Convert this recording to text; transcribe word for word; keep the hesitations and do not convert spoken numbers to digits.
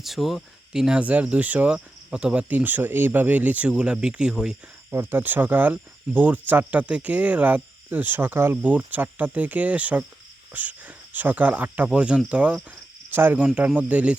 লিচু তিন হাজার দুইশো অথবা তিনশো এইভাবে লিচুগুলা বিক্রি হয়। অর্থাৎ সকাল ভোর চারটা থেকে রাত সকাল ভোর চারটা থেকে সকাল আটটা পর্যন্ত চার ঘন্টার মধ্যে লিচু।